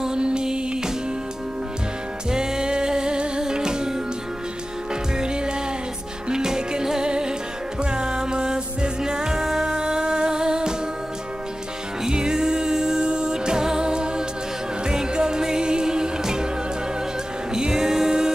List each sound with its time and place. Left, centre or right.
0.0 s music: centre
2.3 s music: centre
5.2 s music: right
12.0 s music: centre
17.6 s music: centre